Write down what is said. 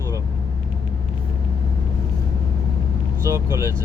Co koledzy?